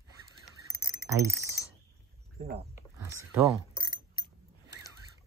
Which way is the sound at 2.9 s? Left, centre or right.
Centre.